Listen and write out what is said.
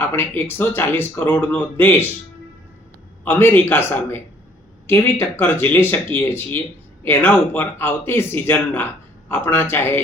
આપણે 140 કરોડનો દેશ અમેરિકા સામે કેવી ટક્કર ઝીલી શકીએ છીએ, એના ઉપર આવતી સિઝનના આપણા ચાહે.